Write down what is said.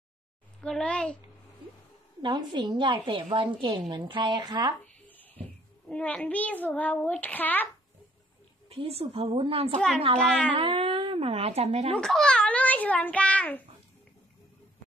ก็เลย น้องสิงห์อยากเตะบอลเก่งเหมือนใครครับ เหมือนพี่สุภวุฒิครับ พี่สุภวุฒินามสกุลอะไรนะหมาจำไม่ได้ หนูก็บอกเลยสวนกลาง